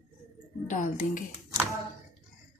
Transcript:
डाल देंगे।